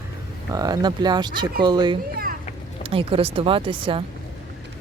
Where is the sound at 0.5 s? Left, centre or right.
Centre.